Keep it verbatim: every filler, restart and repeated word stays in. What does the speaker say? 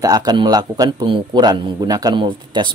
Kita akan melakukan pengukuran menggunakan multitest.